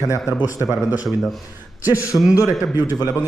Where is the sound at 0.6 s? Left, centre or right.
Right.